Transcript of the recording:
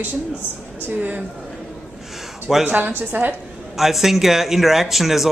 To the challenges ahead? I think Interxion is